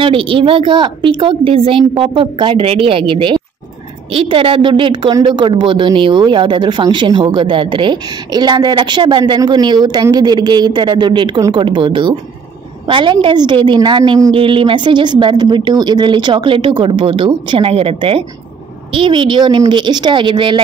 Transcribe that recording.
ನೋಡಿ, ಇವಾಗ peacock design popup card ready ಆಗಿದೆ. ಈ ಥರ ದುಡ್ಡು ಇಟ್ಕೊಂಡು ಕೊಡ್ಬೋದು ನೀವು ಯಾವುದಾದ್ರೂ ಫಂಕ್ಷನ್ ಹೋಗೋದಾದರೆ. ಇಲ್ಲಾಂದರೆ ರಕ್ಷಾಬಂಧನ್ಗೂ ನೀವು ತಂಗಿದಿರಿಗೆ ಈ ಥರ ದುಡ್ಡು ಇಟ್ಕೊಂಡು ಕೊಡ್ಬೋದು. ವ್ಯಾಲೆಂಟೈನ್ಸ್ ಡೇ ದಿನ ನಿಮಗೆ ಇಲ್ಲಿ ಮೆಸೇಜಸ್ ಬರೆದ್ಬಿಟ್ಟು ಇದರಲ್ಲಿ ಚಾಕ್ಲೇಟು ಕೊಡ್ಬೋದು, ಚೆನ್ನಾಗಿರುತ್ತೆ. ಈ ವಿಡಿಯೋ ನಿಮಗೆ ಇಷ್ಟ ಆಗಿದ್ರೆ.